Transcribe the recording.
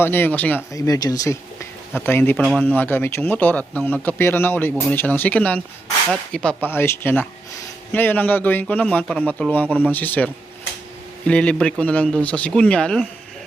Niya yun kasi nga emergency. At hindi pa naman magamit yung motor at nang nagkapira na uli, bumili siya ng second hand at ipapaayos niya na. Ngayon, ang gagawin ko naman para matulungan ko naman si sir, ililibre ko na lang doon sa sigunyal.